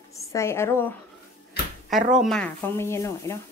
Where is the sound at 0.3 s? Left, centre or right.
Centre.